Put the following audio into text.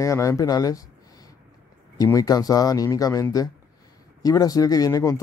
Ganar en penales y muy cansada anímicamente. Y Brasil que viene con